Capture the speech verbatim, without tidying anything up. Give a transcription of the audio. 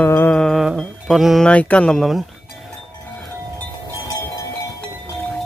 Penaikan teman-teman.